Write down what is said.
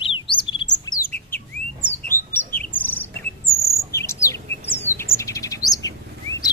(no speech)